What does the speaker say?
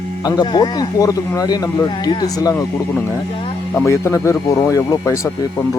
அங்கே போட்டிங் போகிறதுக்கு முன்னாடி நம்மளோட டீட்டெயில்ஸ் எல்லாம் அங்கே கொடுக்கணுங்க. நம்ம எத்தனை பேர் போகிறோம், எவ்வளோ பைசா பே பண்ணுறோம்.